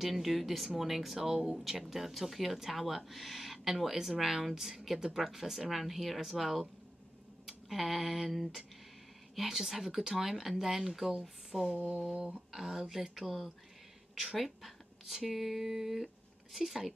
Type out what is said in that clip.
Didn't do this morning, so check the Tokyo Tower and what is around, get the breakfast around here as well, and yeah, just have a good time, and then go for a little trip to seaside.